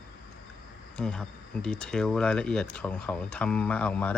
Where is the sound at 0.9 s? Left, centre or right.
Centre.